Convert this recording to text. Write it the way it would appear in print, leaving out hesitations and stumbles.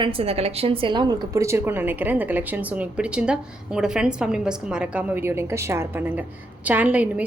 Friends, இந்த collections எல்லாம் உங்களுக்கு பிடிச்சிருக்கும்னு நினைக்கிறேன். இந்த கலெக்ஷன்ஸ் உங்களுக்கு பிடிச்சிருந்தா உங்களோட ஃப்ரெண்ட்ஸ், ஃபேமிலி மெம்பர்ஸ்க்கு மறக்காமல் வீடியோ லிங்கை ஷேர் பண்ணுங்கள். சேனலை இன்னுமே.